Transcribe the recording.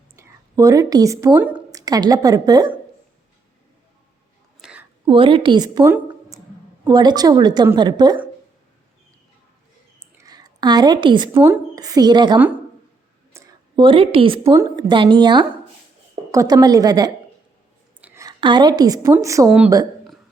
1 teaspoon கடலைப்பருப்பு, 1 teaspoon உடச்ச உளுத்தம் பருப்பு, அரை டீஸ்பூன் சீரகம், 1 டீஸ்பூன் தனியா, கொத்தமல்லி விதை, அரை டீஸ்பூன் சோம்பு.